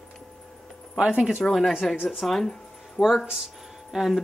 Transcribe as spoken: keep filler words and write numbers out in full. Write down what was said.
But I think it's a really nice exit sign. Works, and the